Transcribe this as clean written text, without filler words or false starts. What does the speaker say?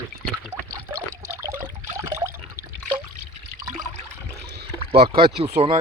Bak kaç yıl sonra.